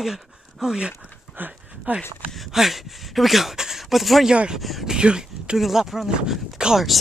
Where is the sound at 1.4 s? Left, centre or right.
Right.